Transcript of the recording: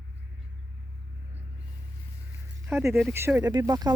Hadi dedik şöyle bir bakalım.